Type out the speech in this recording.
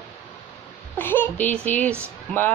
This is my